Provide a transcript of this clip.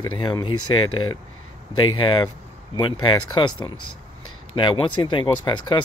To him, he said that they have went past customs. Now, once anything goes past customs,